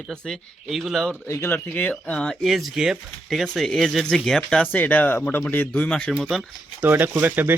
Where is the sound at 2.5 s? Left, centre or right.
Centre.